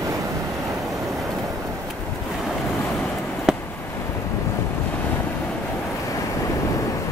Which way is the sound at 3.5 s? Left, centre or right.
Centre.